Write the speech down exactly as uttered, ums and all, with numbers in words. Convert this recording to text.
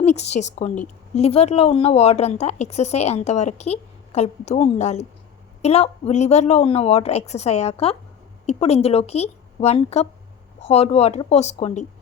Mix చేసుకోండి. లివర్లో ఉన్న water అంతా ఎక్సెస్ అయ్యేంతవరకు కలుపుతూ ఉండాలి. ఇలా లివర్లో ఉన్న వాటర్ ఎక్సెస్ అయ్యాక ఇప్పుడు ఇందులోకి one cup hot water పోసుకోండి.